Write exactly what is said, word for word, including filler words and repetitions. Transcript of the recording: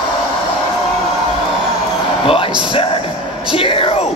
I said, you!